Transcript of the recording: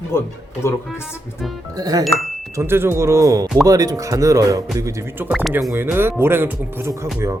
한번 보도록 하겠습니다. 전체적으로 모발이 좀 가늘어요. 그리고 이제 위쪽 같은 경우에는 모량이 조금 부족하고요.